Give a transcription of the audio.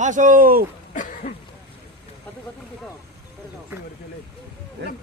Masuk.